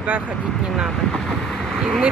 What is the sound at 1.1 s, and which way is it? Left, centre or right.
Speech, centre.